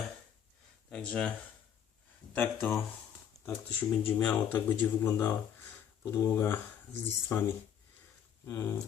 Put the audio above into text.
Także tak to się będzie miało, tak będzie wyglądała podłoga z listwami.